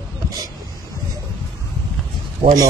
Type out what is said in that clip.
Wana.